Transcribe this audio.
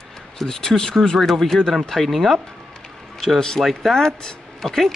So there's two screws right over here that I'm tightening up, just like that. Okay.